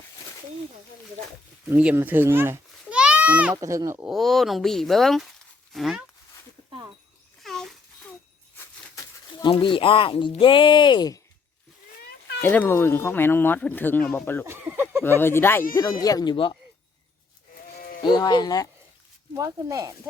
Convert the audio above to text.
มันเยี่ยมมาถึงเลย แม่น้องมอสก็ถึงแล้วโอ้น้องบี้เบิ้ง ฮะ น้องบี้อ่ะเย่ เดี๋ยวมาเบิ่งของแม่น้องมอสเพิ่นถึงแล้วบ่ปะลูกว่าจะได้อีกคือน้องเยี่ยมอยู่บ่ เออให้แล้ว ว่าคือแหน่น